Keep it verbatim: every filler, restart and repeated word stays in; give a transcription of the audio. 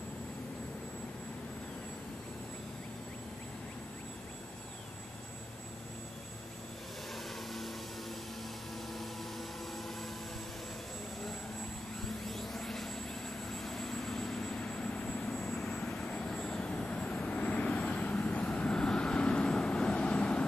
(no speech)